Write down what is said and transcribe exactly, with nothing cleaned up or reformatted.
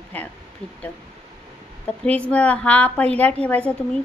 फॅ fit. तर freeze हा पहिला ठेवायचा तुम्ही.